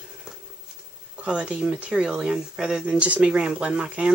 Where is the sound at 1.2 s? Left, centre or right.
Right.